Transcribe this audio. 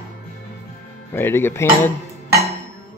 Ready to get painted.